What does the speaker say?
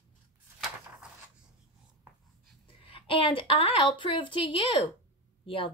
And I'll prove to you, yelled